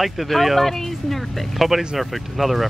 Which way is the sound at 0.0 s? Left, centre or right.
Centre.